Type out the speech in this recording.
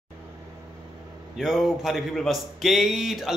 Yo, Party People, was geht?